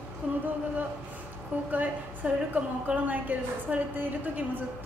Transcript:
この動画が公開されるかもわからないけれど、されている時もずっと。